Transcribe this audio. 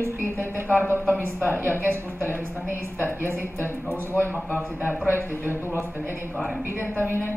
Erityispiirteiden kartoittamista ja keskustelemista niistä, ja sitten nousi voimakkaaksi tämä projektityön tulosten elinkaaren pidentäminen.